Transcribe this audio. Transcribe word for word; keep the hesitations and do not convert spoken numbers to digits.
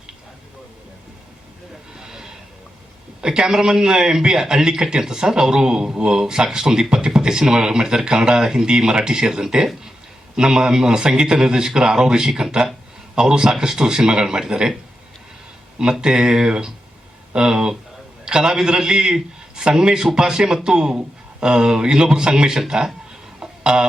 Cameraman M B ಹಳ್ಳಿಕಟ್ಟಿ ಅಂತ sir. ಅವರು ಸಾಕಷ್ಟು ಒಂದು ಇಪ್ಪತ್ತು ಇಪ್ಪತ್ತೈದು ಸಿನಿಮಾ ಮಾಡಿದ್ದಾರೆ, ಕನ್ನಡ, ಹಿಂದಿ, ಮರಾಠಿ ಸೇರಿದಂತೆ. ನಮ್ಮ ಮ- ಸಂಗೀತ ನಿರ್ದೇಶಕರು ಆರವ್ ರಿಷಿಕ್ ಅಂತ, ಅವರು ಸಾಕಷ್ಟು ಸಿನಿಮಾಗಳು ಮಾಡಿದ್ದಾರೆ. ಮತ್ತು ಕಲಾವಿದರಲ್ಲಿ ಸಂಗಮೇಶ್ ಉಪಾಸೆ ಮತ್ತು ಆ, ಇನ್ನೊಬ್ಬರು ಸಂಗಮೇಶ್ ಅಂತ. ಆ,